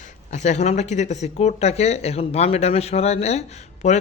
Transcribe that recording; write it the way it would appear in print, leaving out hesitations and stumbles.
আচ্ছা, এখন আমরা কি দেখতেছি? কোটটাকে এখন বামে ডামে সরাই নিয়ে পরে।